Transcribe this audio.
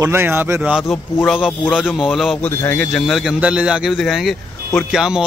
और ना यहाँ पे रात को पूरा का पूरा जो माहौल है वो आपको दिखाएंगे, जंगल के अंदर ले जाके भी दिखाएंगे और क्या माहौल।